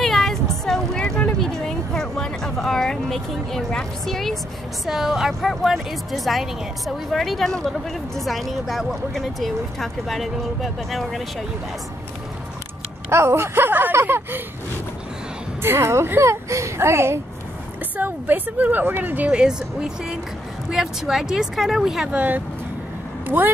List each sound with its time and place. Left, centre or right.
0.0 s a sound: centre
4.8 s speech: centre
13.1 s speech: right
15.6 s speech: right
17.9 s a woman's voice: right
20.7 s speech: centre
22.1 s a woman's voice: right